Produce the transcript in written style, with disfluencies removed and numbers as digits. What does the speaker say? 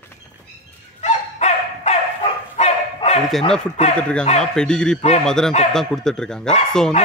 இதுக்கு என்ன food கொடுத்துட்ருக்காங்கன்னா Pedigree Pro mother and pup தான் கொடுத்துட்ருக்காங்க. ஸோ வந்து